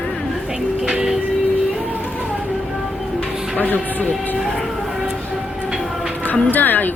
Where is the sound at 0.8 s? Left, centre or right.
Right.